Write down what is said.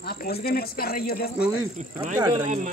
आप खोल के मिक्स कर रही हो देखो।